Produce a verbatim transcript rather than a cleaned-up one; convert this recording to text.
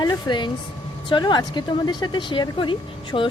Hello friends, চলো আজকে তোমাদের সাথে শেয়ার করি।